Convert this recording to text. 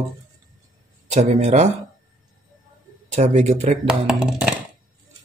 Cabai merah, cabai geprek, dan